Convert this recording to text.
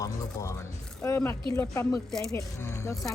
อมก็พอมัน เออ มักกินรสปลาหมึกแต่ไอ้เผ็ด รส